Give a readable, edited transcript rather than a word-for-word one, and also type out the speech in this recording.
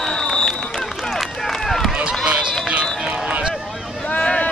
Pass is not going right.